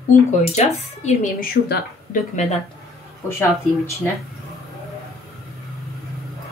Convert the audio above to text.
Un koyacağız. İrmiğimi şurada dökmeden boşaltayım içine.